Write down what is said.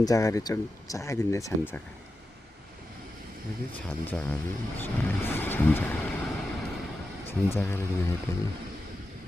잔자갈이 좀 쫙 있네, 잔자갈. 여기 잔자갈이 쫙 있어, 잔자갈. 잔자갈이 있네 했더니.